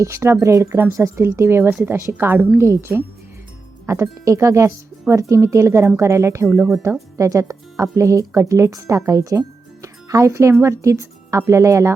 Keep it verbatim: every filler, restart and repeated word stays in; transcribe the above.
Extra bread crumbs असतील ते व्यवस्थित असे काढून घ्यायचे. आता एका गॅसवरती मी तेल गरम करायला ठेवलं होतं, त्याच्यात आपले हे कटलेट्स टाकायचे. हाय फ्लेमवरतीच आपल्याला याला.